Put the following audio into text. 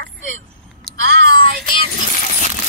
Food. Bye. And.